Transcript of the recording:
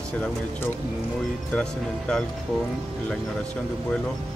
Se da un hecho muy trascendental con la inauguración de un vuelo.